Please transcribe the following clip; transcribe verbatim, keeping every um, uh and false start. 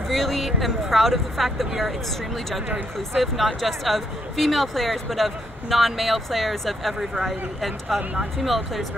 Really am proud of the fact that we are extremely gender inclusive, not just of female players, but of non-male players of every variety and um, non-female players of